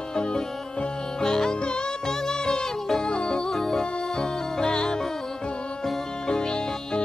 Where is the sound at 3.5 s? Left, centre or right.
Centre.